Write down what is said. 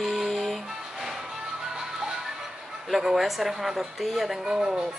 Y lo que voy a hacer es una tortilla. Tengo